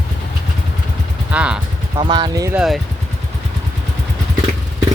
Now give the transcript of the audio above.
ประมาณนี้เลย